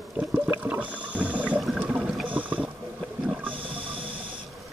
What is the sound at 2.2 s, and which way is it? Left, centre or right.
Boat, right.